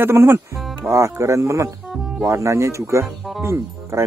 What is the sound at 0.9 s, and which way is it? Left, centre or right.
Speech, right.